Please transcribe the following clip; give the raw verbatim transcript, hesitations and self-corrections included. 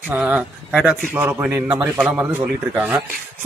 Hydroxy chloroquine இந்த மாதிரி பல மருந்து சொல்லிட்டு இருக்காங்க.